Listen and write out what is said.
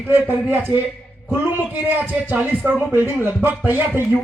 Declare કરી રહ્યા છે, ખુલ્લું મૂકી રહ્યા છે. 40 કરોડનું બિલ્ડિંગ લગભગ તૈયાર થઈ ગયું.